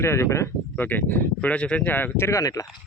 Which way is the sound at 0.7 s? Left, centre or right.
Left.